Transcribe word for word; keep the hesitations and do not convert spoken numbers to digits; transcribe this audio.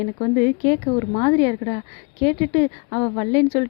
எனக்கு வந்து கேட்க ஒரு மாதிரியா இருக்குடா. கேட்டுட்டு அவள் வரலன்னு சொல்லிட்டு.